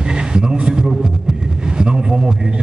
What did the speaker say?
Não se preocupe, não vão morrer de